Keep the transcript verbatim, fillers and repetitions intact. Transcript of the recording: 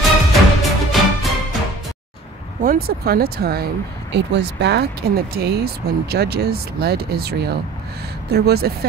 Once upon a time, it was back in the days when judges led Israel. There was a